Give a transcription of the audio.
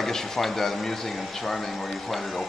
I guess you find that amusing and charming, or you find it